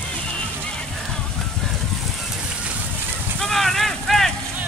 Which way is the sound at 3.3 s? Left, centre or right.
Centre.